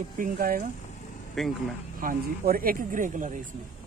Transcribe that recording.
Pink आएगा, pink में, हाँ जी, और एक ग्रे कलर है इसमें।